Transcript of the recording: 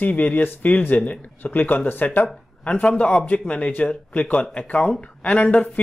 See various fields in it. So click on the setup, and from the object manager click on account, and under